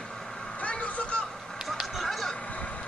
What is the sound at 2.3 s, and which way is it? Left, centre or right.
Vehicle, left.